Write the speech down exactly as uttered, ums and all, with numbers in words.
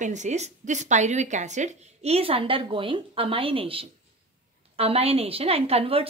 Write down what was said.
Happens is this pyruvic acid is undergoing amination. Amination and converts.